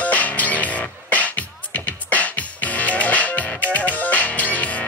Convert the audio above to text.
(no speech)